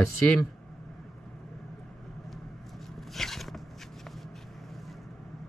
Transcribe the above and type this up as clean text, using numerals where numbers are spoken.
7.